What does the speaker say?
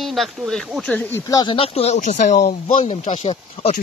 Na których i plaże, na które uczęszczają w wolnym czasie. Oczywiście.